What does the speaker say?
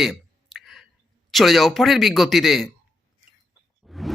চলে যাও পরের বিজ্ঞপ্তিতে।